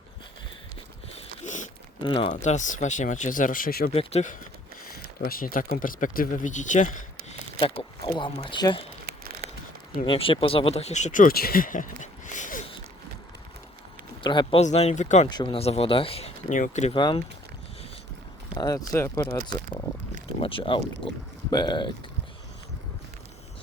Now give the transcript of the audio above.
No, teraz właśnie macie 0,6 obiektyw. Właśnie taką perspektywę widzicie. Taką ała macie. Nie wiem się po zawodach jeszcze czuć. Trochę Poznań wykończył na zawodach, nie ukrywam. Ale co ja poradzę? O, tu macie autko. Bek.